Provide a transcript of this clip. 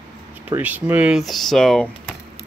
It's pretty smooth, so.